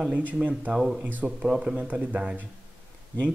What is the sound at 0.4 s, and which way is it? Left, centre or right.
A man's voice, centre.